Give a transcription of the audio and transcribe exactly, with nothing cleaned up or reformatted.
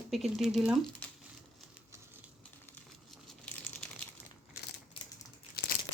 Packet দিয়ে দিলাম।